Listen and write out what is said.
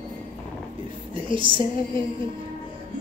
If they say.